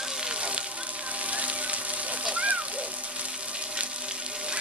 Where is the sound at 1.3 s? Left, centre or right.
Right.